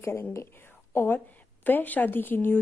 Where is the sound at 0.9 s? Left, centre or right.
Left.